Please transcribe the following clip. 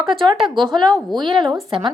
ఒకచోట గుహలో ఊయలలో.